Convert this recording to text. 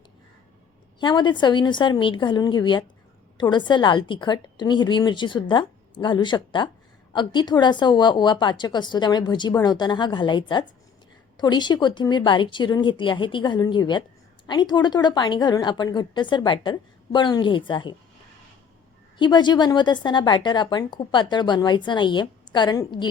ह्यामध्ये चवीनुसार मीठ घालून घेऊयात. थोडंसं लाल तिखट, तुम्ही हिरवी मिरचीसुद्धा घालू शकता. अगदी थोडासा ओवा, ओवा पाचक असतो, त्यामुळे भजी बनवताना हा घालायचाच. थोडीशी कोथिंबीर बारीक चिरून घेतली आहे, ती घालून घेऊयात आणि थोडं थोडं पाणी घालून आपण घट्टसर बॅटर बनवून घ्यायचं आहे. ही भजी बनवत असताना बॅटर आपण खूप पातळ बनवायचं नाही आहे, कारण.